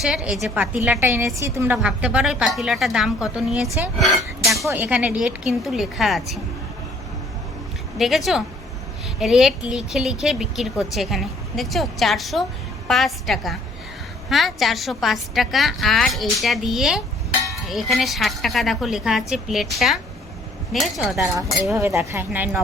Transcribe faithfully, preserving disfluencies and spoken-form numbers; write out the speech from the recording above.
এই যে পাতিলাটা এনেছি, তোমরা ভাবতে পারো এই পাতিলাটার দাম কত নিয়েছে। দেখো এখানে রেট কিন্তু লেখা আছে, দেখেছো? রেট লিখে লিখে বিক্রি করছে এখানে, দেখছো? চারশো পাঁচ টাকা। হ্যাঁ, চারশো পাঁচ টাকা। আর এইটা দিয়ে এখানে ষাট টাকা দেখো লেখা আছে প্লেটটা, দেখেছো? দাঁড়াও এইভাবে দেখায় না।